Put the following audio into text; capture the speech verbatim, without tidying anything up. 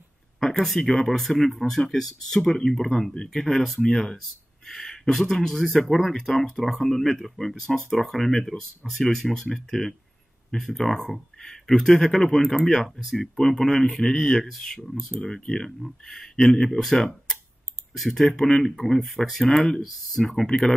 Acá sí que va a aparecer una información que es súper importante, que es la de las unidades. Nosotros, no sé si se acuerdan que estábamos trabajando en metros, porque empezamos a trabajar en metros, así lo hicimos en este, en este trabajo. Pero ustedes de acá lo pueden cambiar, es decir, pueden poner en ingeniería, qué sé yo, no sé lo que quieran, ¿no? Y en, o sea, si ustedes ponen como fraccional, se nos complica la